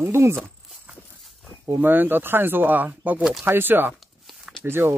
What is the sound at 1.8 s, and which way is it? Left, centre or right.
Speech, right.